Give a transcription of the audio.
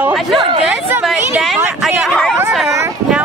I felt good, but then I got hurt, so now.